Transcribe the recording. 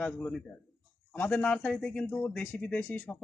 গাছগুলো নিতে পারবেন। আমাদের নার্সারিতে কিন্তু দেশি বিদেশি সকল।